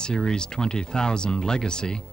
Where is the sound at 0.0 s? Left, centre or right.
Centre.